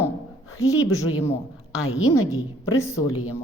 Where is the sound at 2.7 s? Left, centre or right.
Centre.